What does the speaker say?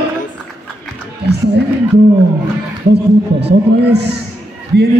Está dentro. 2 puntos. Otra vez. Viene.